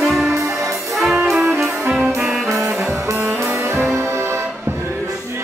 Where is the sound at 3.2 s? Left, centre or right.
Right.